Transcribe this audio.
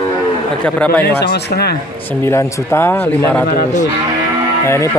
Harga berapa ini, Mas? 9,5. 9.500.000. Nah, ini.